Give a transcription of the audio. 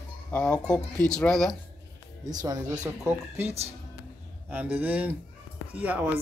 Cocopeat rather. This one is also cocopeat. And then here I was